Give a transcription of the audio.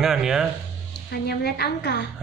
Ya. Hanya melihat angka.